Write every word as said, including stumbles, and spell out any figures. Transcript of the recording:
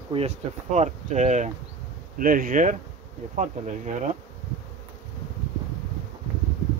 Este foarte lejer, e foarte lejeră.